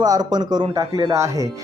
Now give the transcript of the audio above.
अर्पण करून टाकलेलं आहे.